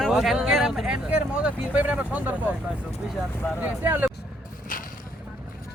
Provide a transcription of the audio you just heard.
এনকের মজা ফিল পাইবেন আমরা সন্ধ্যার পর।